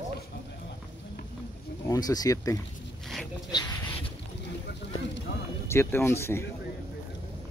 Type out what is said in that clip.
11-7. 7-11.